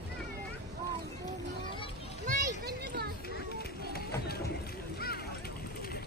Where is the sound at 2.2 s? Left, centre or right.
Right.